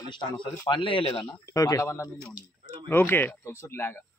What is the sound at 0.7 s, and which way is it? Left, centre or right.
Speech, left.